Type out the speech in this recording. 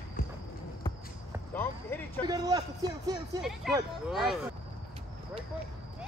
Don't hit each other. Go to the left. Let's see it. Let's see it. Let's see it. Good. Good. Right foot.